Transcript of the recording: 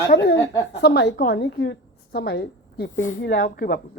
แป๊บนึงสมัยก่อนนี่คือสมัยกี่ปีที่แล้วคือแบบ